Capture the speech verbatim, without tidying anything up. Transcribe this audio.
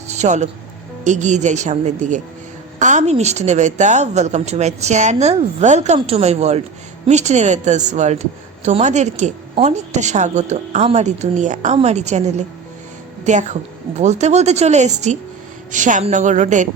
চলো এগিয়ে যাই সামনের দিকে। আমি মিষ্টি Nivedita, welcome to my channel, welcome to my world, Mishti Nibedita's world. তোমাদেরকে অনেকটা স্বাগত আমারই দুনিয়া, আমারই চ্যানেলে। দেখো, বলতে বলতে চলে এসেছি শ্যামনগর রোডের।